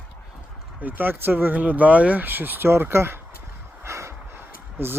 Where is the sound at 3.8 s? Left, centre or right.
Right.